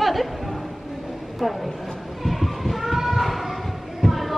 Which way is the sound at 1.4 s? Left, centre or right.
Centre.